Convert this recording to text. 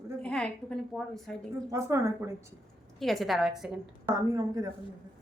হ্যাঁ, একটুখানি পর ওই সাইডে। পজ করো না, করে নিচ্ছি। ঠিক আছে, দাঁড়াও এক সেকেন্ড। আমি আমাকে দেখানো যাবে।